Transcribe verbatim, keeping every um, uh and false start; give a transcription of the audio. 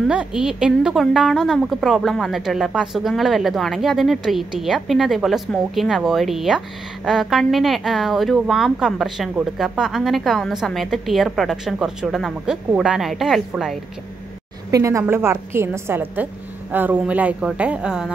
ഒന്ന്, ഈ എന്തുകൊണ്ടാണോ നമുക്ക് പ്രോബ്ലം വന്നിട്ടുള്ളത്, അപ്പോൾ അസുഖങ്ങൾ വല്ലതും ആണെങ്കിൽ അതിന് ട്രീറ്റ് ചെയ്യുക. പിന്നെ അതേപോലെ സ്മോക്കിംഗ് അവോയ്ഡ് ചെയ്യുക, കണ്ണിന് ഒരു വാം കംപ്രഷൻ കൊടുക്കുക. അപ്പോൾ അങ്ങനെയൊക്കെ ആവുന്ന സമയത്ത് ടിയർ പ്രൊഡക്ഷൻ കുറച്ചുകൂടെ നമുക്ക് കൂടാനായിട്ട് ഹെൽപ്ഫുൾ ആയിരിക്കും. പിന്നെ നമ്മൾ വർക്ക് ചെയ്യുന്ന സ്ഥലത്ത് റൂമിലായിക്കോട്ടെ.